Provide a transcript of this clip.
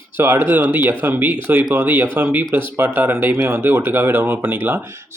So அடுத்தது வந்து FMB. So இப்போ வந்து எஃப்எம்பி ப்ளஸ் பட்டா ரெண்டையுமே வந்து ஒட்டுக்காவே டவுன்லோட் பண்ணிக்கலாம்.